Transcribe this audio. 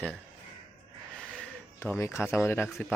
তো আমি খাঁচার মধ্যে রাখছি।